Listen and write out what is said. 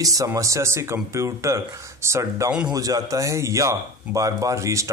इस समस्या से कंप्यूटर शटडाउन हो जाता है या बार बार रीस्टार्ट।